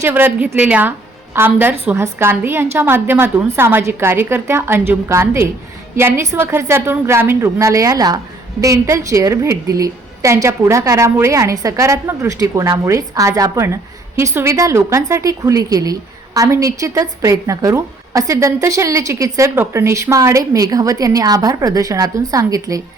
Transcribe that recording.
व्रत घेतलेल्या आमदार सुहास कांदे यांच्या माध्यमातून सामाजिक कार्यकर्त्या अंजुम कांदे यांनी स्वखर्चातून ग्रामीण रुग्णालयाला डेंटल चेअर भेट दिली. त्यांच्या पुढाकारामुळे आणि सकारात्मक दृष्टिकोनामुळेच आज आपण ही सुविधा लोकांसाठी खुली केली. आम्ही निश्चितच प्रयत्न करू, असे दंतशल्य चिकित्सक डॉक्टर निष्मा आडे मेघावत यांनी आभार प्रदर्शनातून सांगितले.